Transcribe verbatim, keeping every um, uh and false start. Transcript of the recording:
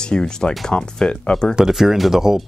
Huge like comp fit upper. But if you're into the whole